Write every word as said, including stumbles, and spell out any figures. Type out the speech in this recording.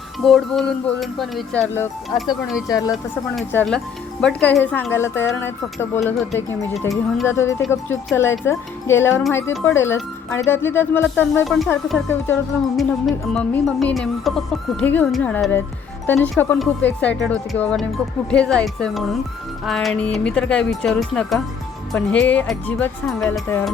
गोड बोलून बोलून पण विचारलं, असं पण विचारलं, तसं पण विचारलं, बट काय हे सांगायला तयार नाहीत. फक्त बोलत होते की मी जिथे घेऊन जातो तिथे गपचूप चालायचं, गेल्यावर माहिती पडेलच. आणि त्यातली त्याच मला तन्मय पण सारखं सारखं विचारत होता, mummy mummy mummy mummy नेमकं पप्पा कुठे घेऊन जाणार आहेत? तनिष्का पण खूप एक्सायटेड होती की बाबा नेमकं कुठे जायचं आहे म्हणून. आणि मी तर काय विचारूच नका, पण हे अजिबात सांगायला तयार.